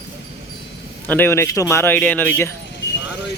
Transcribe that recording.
ಅಂದರೆ ಇವು ನೆಕ್ಸ್ಟು ಮಾರೋ ಐಡಿಯಾ ಏನಾರು ಇದೆಯಾ?